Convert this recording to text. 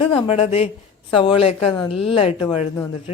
നമ്മുടെ അതേ സവോളയൊക്കെ നല്ലതായിട്ട് വഴന്നു വന്നിട്ടുണ്ട്.